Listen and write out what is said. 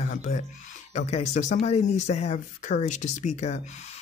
But okay, so somebody needs to have courage to speak up.